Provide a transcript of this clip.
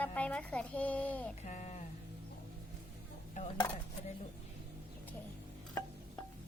ต่อไปมะเขือเทศ ค่ะ เอาอันนี้ตักก็ได้ลูก โอเค